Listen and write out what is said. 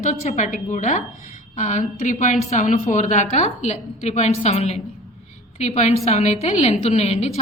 వచ్చేపాటికి కూడా 3.74 దాకా, 3.7 లేండి, 3.7 అయితే లెంత్ ఉన్నాయండి.